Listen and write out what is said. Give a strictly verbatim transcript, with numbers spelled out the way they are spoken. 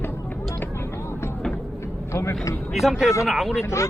이 상태에서는 아무리 들어.